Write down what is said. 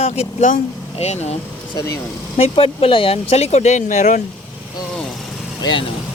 Jacket lang. Ayan oh. Saan na yun? May pad pala yan. Sa likod din, meron. Oo. Ayan oh.